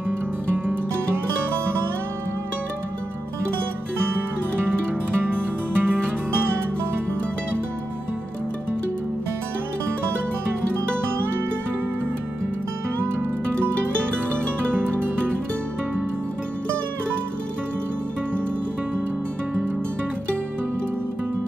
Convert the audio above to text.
(no speech)